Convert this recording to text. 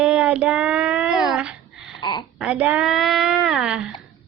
อาดา อาดา